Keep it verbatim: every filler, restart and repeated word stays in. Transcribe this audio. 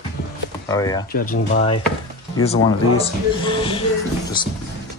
Oh yeah. Judging by. Use one of these. Just.